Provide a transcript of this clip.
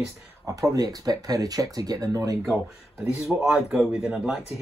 I probably expect Petr Čech to get the nod in goal. But this is what I'd go with, and I'd like to hear.